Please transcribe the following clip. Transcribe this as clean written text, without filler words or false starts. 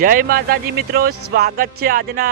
જય માતાજી મિત્રો, સ્વાગત છે આજના.